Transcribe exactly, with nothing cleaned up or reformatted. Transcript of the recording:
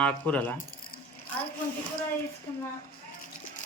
ఆకుకూరలా? అది పుంటి కూర తీసుకున్నా.